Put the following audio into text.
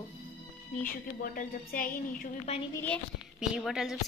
नीशू की बोतल जब से आई है, नीशू भी पानी पी रही है, मेरी बोतल जब से।